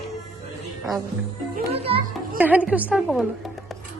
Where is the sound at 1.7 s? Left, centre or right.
Centre.